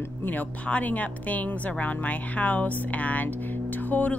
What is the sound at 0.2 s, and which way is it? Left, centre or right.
Speech, left.